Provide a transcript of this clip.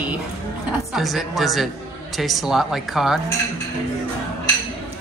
That's not a good word. Does it taste a lot like cod?